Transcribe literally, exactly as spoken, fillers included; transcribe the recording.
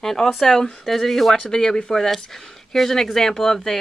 And also, those of you who watched the video before this, here's an example of the